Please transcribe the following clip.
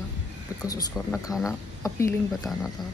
Because उसको अपना खाना अपीलिंग बताना था।